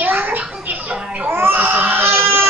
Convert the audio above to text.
And I said,